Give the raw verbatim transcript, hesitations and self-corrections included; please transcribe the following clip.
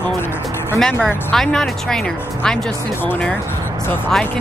Owner. Remember, I'm not a trainer, I'm just an owner. So if I can